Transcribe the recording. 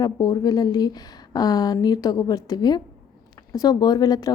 ಬೋರ್ವೆಲಲ್ಲಿ ನೀರು ತೊಗೊಬರ್ತೀವಿ. So borewell ಹತ್ರ.